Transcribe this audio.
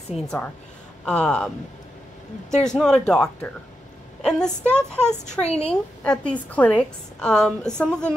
Vaccines are. There's not a doctor. And the staff has training at these clinics. Some of them